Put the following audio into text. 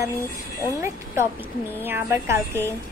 আমি অন্য একটা টপিক নিয়ে আবার কালকে।